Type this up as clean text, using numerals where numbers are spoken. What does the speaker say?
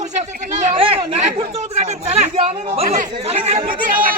पुढचं उद्घाटन चला. निधी आणा ना. बघू. निधी.